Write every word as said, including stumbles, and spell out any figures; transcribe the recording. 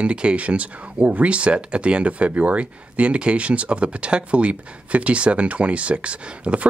Indications, or reset at the end of February, the indications of the Patek Philippe fifty-seven twenty-six. Now the first